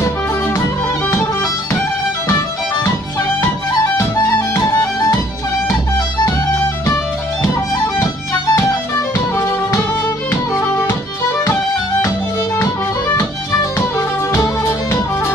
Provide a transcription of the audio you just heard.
(no speech)